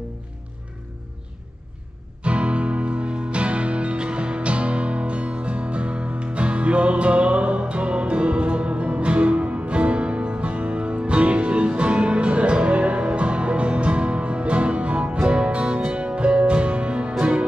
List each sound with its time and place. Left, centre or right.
2.2 s music: right